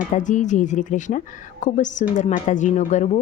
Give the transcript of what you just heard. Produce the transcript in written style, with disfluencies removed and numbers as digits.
માતાજી, જય શ્રી કૃષ્ણ. ખૂબ જ સુંદર માતાજીનો ગરબો.